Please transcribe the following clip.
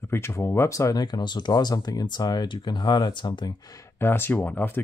a picture from a website, and you can also draw something inside. You can highlight something as you want. After